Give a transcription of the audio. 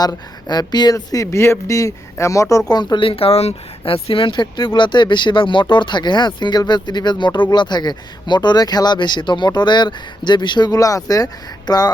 আর PLC, VFD, motor controlling, কারণ cement ফ্যাক্টরিগুলোতে বেশিরভাগ motor থাকে, হ্যাঁ, single phase three phase মোটরগুলো থাকে, মোটরে খেলা বেশি। তো মোটরের যে বিষয়গুলো আছে,